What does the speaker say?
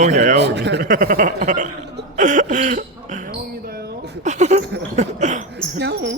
야옹이야, 야옹이. 야옹입니다요. 야옹.